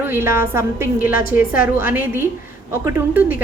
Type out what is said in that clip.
ఇలా సంథింగ్ ఇలా చేశారు అనేది ఒకటి ఉంటుంది.